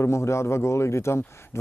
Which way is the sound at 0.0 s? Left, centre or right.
Left.